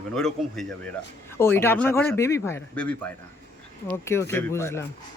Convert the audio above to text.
ওই রকম হয়ে যাবে এরা। ও, এটা আপনার ঘরের বেবি পায়রা? বেবি পায়রা। ওকে ওকে, বুঝলাম।